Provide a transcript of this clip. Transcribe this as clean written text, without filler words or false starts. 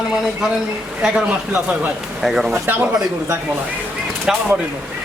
মানে ধরেন 11 মাস প্লাস হয় ভাই। 11 মাস। ডাবল বডি গরু যাকে বলা হয়, ডাবল বডি গরু।